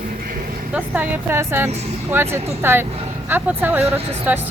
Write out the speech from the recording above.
Dostaje prezent, kładzie tutaj, a po całej uroczystości.